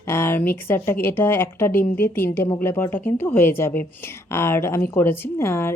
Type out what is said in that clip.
আর মিক্সারটা, এটা একটা ডিম দিয়ে 3টে মোগলাই পরোটা কিন্তু হয়ে যাবে। আর আমি করেছি। আর